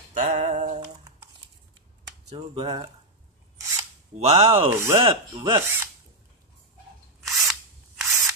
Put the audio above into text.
Kita coba. Wow, work, work.